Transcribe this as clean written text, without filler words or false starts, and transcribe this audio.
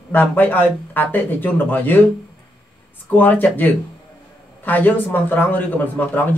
ដើម្បីឲ្យអតិថិជនរបស់យើងស្គាល់ចិត្តយើងថាយើងស្មោះត្រង់ឬក៏មិនស្មោះត្រង់។